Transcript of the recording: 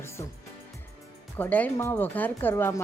કઢાઈમાં વઘાર કરવા.